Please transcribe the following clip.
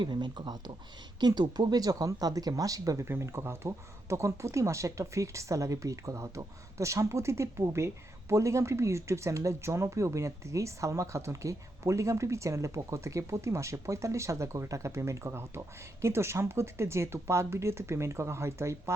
Payment করা হতো। কিন্তু পূর্বে যখন তাদেরকে মাসিকভাবে পেমেন্ট করা হতো, তখন প্রতি মাসে একটা fixed salary paid করা হতো। তো সাম্প্রতিতে পূর্বে পল্লীগ্রাম টিভি ইউটিউব চ্যানেলের জনপ্রিয় অভিনেত্রী সালমা খাতুনকে পল্লীগ্রাম টিভি চ্যানেলের পক্ষ থেকে প্রতি মাসে 45,000 করে টাকা পেমেন্ট করা হতো। কিন্তু সাম্প্রতিতে যেহেতু পার ভিডিওতে পেমেন্ট করা হয়, তাই।